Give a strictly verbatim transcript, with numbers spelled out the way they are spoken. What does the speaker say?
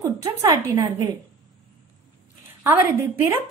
குற்றம் சாட்டினார்கள். அவரது பிறப்பு.